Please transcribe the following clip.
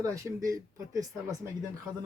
Şimdi patates tarlasına giden kadın.